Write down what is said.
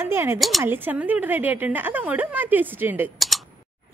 ചമ്മന്തിയാണിത്. മല്ലിച്ചമ്മന്തി ഇവിടെ റെഡി ആയിട്ടുണ്ട്. അതങ്ങോട്ട് മാറ്റി വെച്ചിട്ടുണ്ട്.